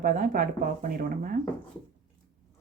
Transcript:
தான் இப்போ அடுப்பு ஆஃப் பண்ணிடுவோம் நம்ம.